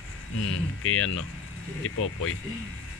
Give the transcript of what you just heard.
Kay ano, Tipopoy.